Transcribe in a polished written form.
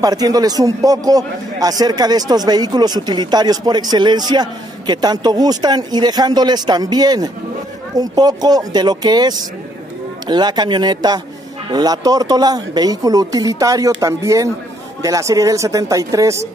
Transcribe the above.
Compartiéndoles un poco acerca de estos vehículos utilitarios por excelencia que tanto gustan y dejándoles también un poco de lo que es la camioneta La Tórtola, vehículo utilitario también de la serie del 73.